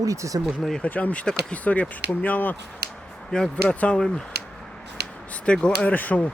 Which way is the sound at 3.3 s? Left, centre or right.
Centre.